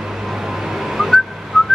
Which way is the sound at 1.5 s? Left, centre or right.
Centre.